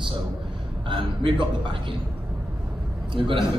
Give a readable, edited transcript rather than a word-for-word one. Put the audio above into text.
So we've got the backing. We've got to have a